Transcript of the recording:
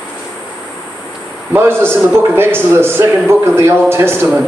Moses in the book of Exodus, second book of the Old Testament.